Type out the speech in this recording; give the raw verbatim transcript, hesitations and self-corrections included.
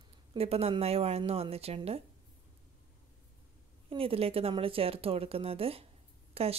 ഇതിപ്പോൾ നന്നായി വഴന്നു വന്നിട്ടുണ്ട്. ഇനി ഇതിലേക്ക് നമ്മൾ ചേർത്ത് കൊടുക്കുന്നത്.